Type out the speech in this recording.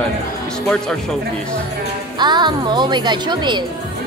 Sports or showbiz? Oh my God, showbiz.